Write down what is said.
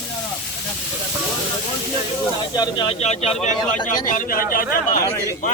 11 રૂપિયા, 11, 11 રૂપિયા, 11, 11 રૂપિયા, 11, 11.